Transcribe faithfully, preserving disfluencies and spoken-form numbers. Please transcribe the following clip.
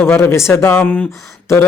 వర విశదాం.